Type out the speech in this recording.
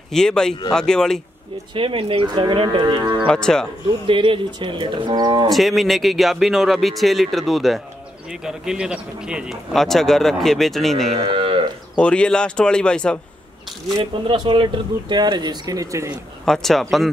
ये भाई आगे वाली? ये 6 महीने की प्रेग्नेंट है जी। अच्छा। दूध दे रही है जी 6 लीटर। 6 महीने की गाभिन और अभी 6 लीटर दूध है। ये घर के लिए रख रखी है जी। अच्छा, घर रखी है, बेचनी नहीं है। और ये लास्ट वाली भाई साहब? ये 15-16 लीटर दूध तैयार है जी इसके नीचे जी। अच्छा।